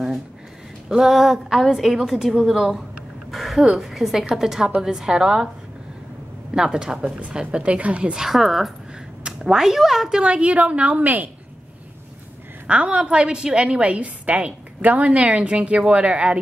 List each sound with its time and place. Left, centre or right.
0.8 s a woman's voice: centre
3.3 s a sound: centre
3.8 s a woman's voice: centre
6.5 s a woman's voice: centre
8.1 s speech: centre
10.2 s a woman's voice: right
12.6 s a woman's voice: right